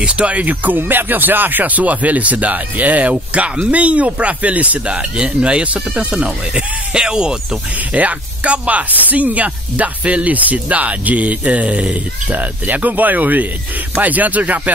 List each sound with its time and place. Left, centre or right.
0.0 s speech: right
0.7 s speech: right
4.9 s speech: right
7.9 s speech: right